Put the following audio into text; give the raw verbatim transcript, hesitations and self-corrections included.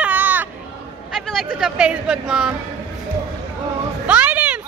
I feel like such a Facebook mom. Fight him!